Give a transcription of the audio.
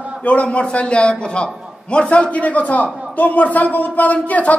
एउटा मोटरसाइकल ल्याएको छ, मोटरसाइकल किनेको छ। त्यो मोटरसाइकलको उत्पादन के छ?